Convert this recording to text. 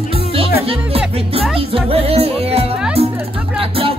Thinking everything is well.